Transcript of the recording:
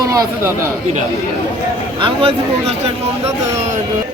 আছে দাদা, আমি বলছি 50 টাকা কম দাও তো।